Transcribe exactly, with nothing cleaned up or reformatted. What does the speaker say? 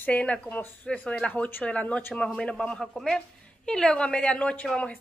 Cena como eso de las ocho de la noche más o menos vamos a comer. Y luego a medianoche vamos a